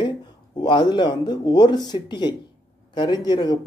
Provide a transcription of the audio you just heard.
அதில் வந்து ஒரு சிட்டிகை கருஞ்சீரக.